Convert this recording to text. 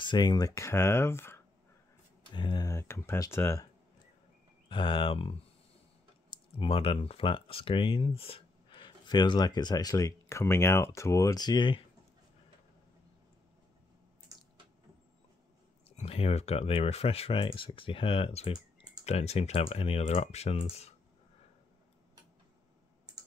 Seeing the curve compared to modern flat screens, feels like it's actually coming out towards you. Here we've got the refresh rate, 60 hertz. We don't seem to have any other options.